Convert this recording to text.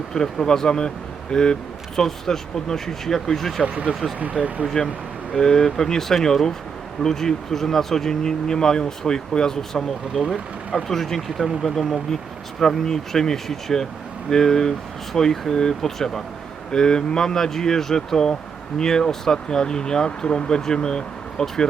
Które wprowadzamy, chcąc też podnosić jakość życia, przede wszystkim, tak jak powiedziałem, pewnie seniorów, ludzi, którzy na co dzień nie mają swoich pojazdów samochodowych, a którzy dzięki temu będą mogli sprawniej przemieścić się w swoich potrzebach. Mam nadzieję, że to nie ostatnia linia, którą będziemy otwierali.